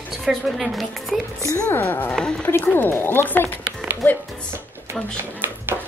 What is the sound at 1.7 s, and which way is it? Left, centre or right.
Speech, left.